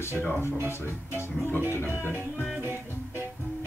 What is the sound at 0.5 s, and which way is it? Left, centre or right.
Speech, right.